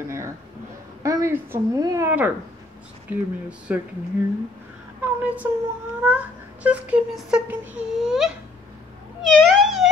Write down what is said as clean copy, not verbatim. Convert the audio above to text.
Here. I need some water. Just give me a second here. I need some water. Just give me a second here. Yeah.